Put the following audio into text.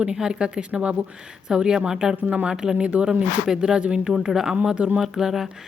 నిహారిక, కృష్ణబాబు, శౌర్య మాట్లాడుకున్న మాటలన్నీ దూరం నుంచి పెద్దిరాజు వింటూ ఉంటాడు. అమ్మ దుర్మార్గులారా,